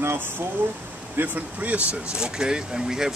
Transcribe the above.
Now 4 different Priuses, okay? And we have